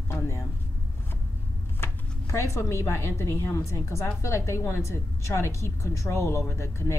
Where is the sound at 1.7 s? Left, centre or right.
Left.